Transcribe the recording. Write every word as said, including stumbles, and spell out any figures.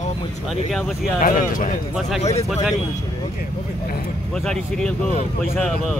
अनि त्यहाँपछि आएर पछाडि पछाडि पछाडि सिरियलको पैसा अब।